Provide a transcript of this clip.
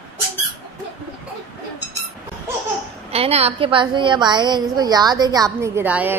है ना, आपके पास ये अब आएगा जिसको याद है कि आपने गिराया।